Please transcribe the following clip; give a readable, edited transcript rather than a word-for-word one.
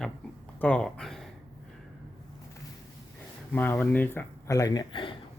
ครับก็ มาวันนี้ก็อะไรเนี่ย